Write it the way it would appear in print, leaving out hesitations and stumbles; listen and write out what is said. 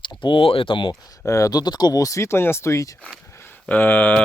По этому, додаткове освітлення стоїть.